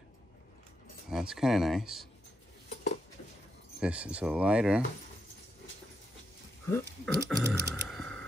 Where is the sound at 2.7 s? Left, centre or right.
Left.